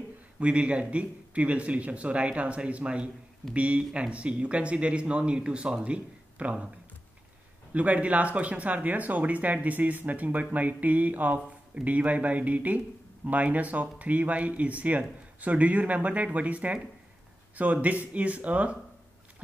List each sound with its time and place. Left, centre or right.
0.4 s speech: right
7.7 s speech: right
17.8 s speech: right